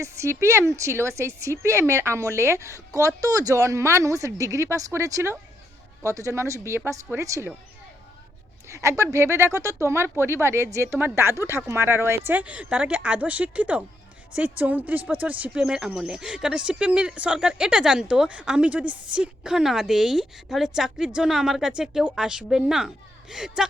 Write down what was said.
CPM ছিল, সেই সিপিএমের আমলে কতজন মানুষ ডিগ্রি পাস করেছিল, কতজন মানুষ বিএ পাস করেছিল? একবার ভেবে দেখো তো, তোমার পরিবারে যে তোমার দাদু ঠাকুমারা রয়েছে তারা কি আদৌ শিক্ষিত? সেই 34 বছর সিপিএমের আমলে, কারণ সিপিএমের সরকার এটা জানতো, আমি যদি শিক্ষা না দেই তাহলে চাকরির জন্য আমার কাছে কেউ আসবে না।